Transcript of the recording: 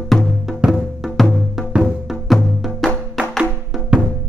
(no speech)